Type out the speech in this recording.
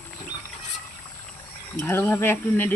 ভালোভাবে একটু নেড়ে।